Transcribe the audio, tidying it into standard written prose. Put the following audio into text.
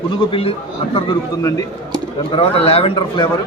పునుగు పిల్లి అత్తరు దొరుకుతుందండి. దాని తర్వాత లావెండర్ ఫ్లేవర్.